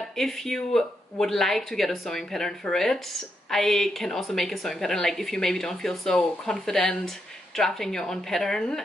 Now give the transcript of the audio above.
If you would like to get a sewing pattern for it, I can also make a sewing pattern, like if you maybe don't feel so confident drafting your own pattern.